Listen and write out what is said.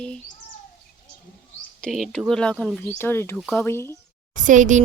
তো এটুকুলো এখন ভিতরে ঢুকাবি। সেই দিন।